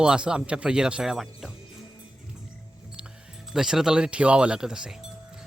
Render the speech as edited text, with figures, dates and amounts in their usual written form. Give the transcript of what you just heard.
असं आमच्या प्रजेला सगळ्या वाटतं. दशरथाला ते ठेवावं लागत असे.